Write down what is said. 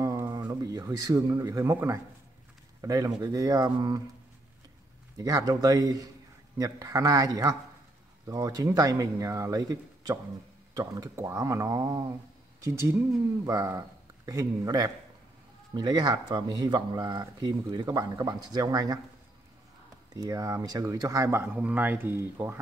Nó bị hơi sương, nó bị hơi mốc cái này. Ở đây là một cái những cái hạt dâu tây Nhật Hanai chị ha. Do chính tay mình lấy cái chọn cái quả mà nó chín chín và cái hình nó đẹp. Mình lấy cái hạt và mình hy vọng là khi mà gửi đến các bạn thì các bạn sẽ gieo ngay nhá. Thì mình sẽ gửi cho hai bạn hôm nay thì có.